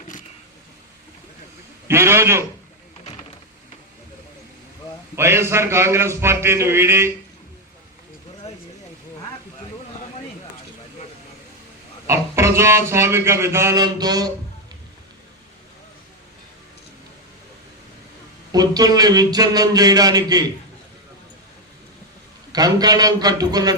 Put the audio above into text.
ఈరోజు వైఎస్ఆర్ కాంగ్రెస్ పార్టీని వీడి అప్రజాస్వామిక విధానంతో పొత్తుల్ని విచ్ఛిన్నం చేయడానికి కంకణం కట్టుకున్న.